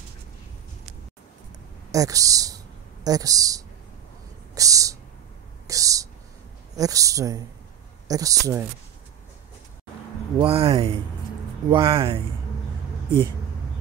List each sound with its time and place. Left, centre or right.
1.9 s a woman's voice: centre
10.4 s speech: right